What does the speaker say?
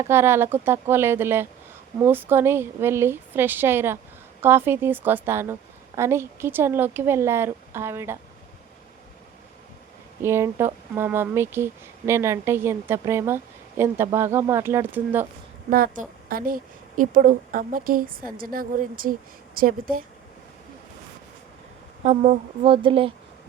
వెటకారాలకు తక్కువ లేదులే. మూసుకొని వెళ్ళి ఫ్రెష్ అయ్యిరా, కాఫీ తీసుకొస్తాను అని కిచెన్లోకి వెళ్ళారు ఆవిడ. ఏంటో మా మమ్మీకి నేనంటే ఎంత ప్రేమ, ఎంత బాగా మాట్లాడుతుందో నాతో అని ఇప్పుడు అమ్మకి సంజన గురించి చెబితే. అమ్మో వద్దులే.